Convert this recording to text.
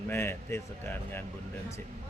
แม่เทศกาลงานบุญเดือน 10